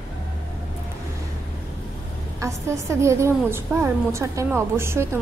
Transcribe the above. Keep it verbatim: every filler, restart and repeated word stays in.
আস্তে আস্তে ধীরে ধীরে মুছবা, আর মোছার টাইমে অবশ্যই।